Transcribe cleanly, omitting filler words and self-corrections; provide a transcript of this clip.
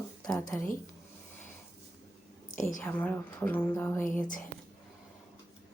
তাড়াতাড়ি। এই যে আমার ফোড়ন দেওয়া হয়ে গেছে।